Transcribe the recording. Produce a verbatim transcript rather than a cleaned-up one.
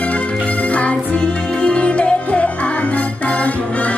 初めてあなたを。